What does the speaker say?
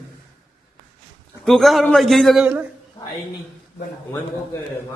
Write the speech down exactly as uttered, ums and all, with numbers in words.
તું કા હરમાઈ ગઈ છે કે પેલા? કાંઈ નહીં. હું એમ કહું કે.